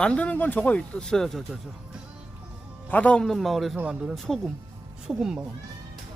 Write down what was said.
만드는 건 저거 있어요. 저. 바다 없는 마을에서 만드는 소금 마을.